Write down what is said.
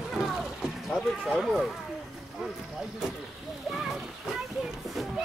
Patrick, schau mal.